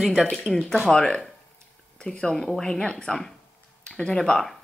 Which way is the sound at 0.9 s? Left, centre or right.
Centre.